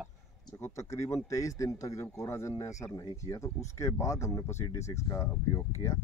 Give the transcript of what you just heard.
देखो, तकरीबन 23 दिन तक जब कोराजन ने असर नहीं किया तो उसके बाद हमने पसीड D6 का उपयोग किया।